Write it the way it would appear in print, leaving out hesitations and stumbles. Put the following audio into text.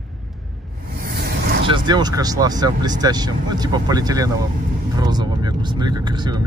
Сейчас девушка шла вся в блестящем, ну типа в полиэтиленовом, в розовом. Я говорю, смотри, как красиво.